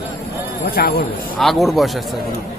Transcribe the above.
আগর বয়স আছে এখনো।